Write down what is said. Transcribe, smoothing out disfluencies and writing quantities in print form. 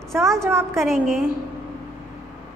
सवाल जवाब करेंगे।